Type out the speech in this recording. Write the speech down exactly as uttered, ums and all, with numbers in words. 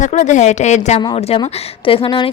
থাকলো যে হ্যাঁ, এটা এর জামা, ওর জামা। তো এখানে অনেক।